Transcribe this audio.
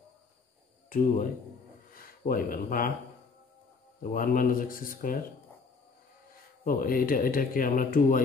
Two y y one বা one minus x square. ও, এটাকে আমরা টু ওয়াই।